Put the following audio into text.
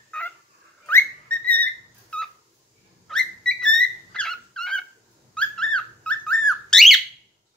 (no speech)